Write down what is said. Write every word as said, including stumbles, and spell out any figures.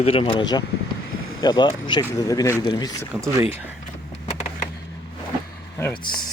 Araca. Ya da bu şekilde de binebilirim. Hiç sıkıntı değil. Evet.